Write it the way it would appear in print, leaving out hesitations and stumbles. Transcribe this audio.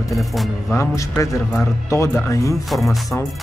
Telefone. Vamos preservar toda a informação.